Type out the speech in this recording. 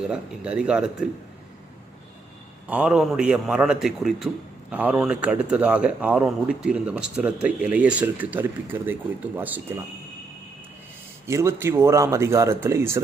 இந்த அதிகாரத்தில் ஆரோனுடைய மரணத்தை குறித்தும் ஆரோனுக்கு அடுத்ததாக ஆரோன் உடுத்தியிருந்த வஸ்திரத்தை எலெயாசாருக்கு தரிப்பிக்கிறதை குறித்தும் வாசிக்கலாம். 21ஆம் அதிகாரத்தில்.